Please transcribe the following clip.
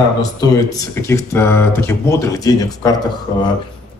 Оно стоит каких-то таких бодрых денег в картах.